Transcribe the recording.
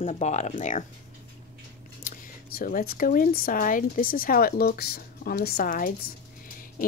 The bottom there. So let's go inside. This is how it looks on the sides.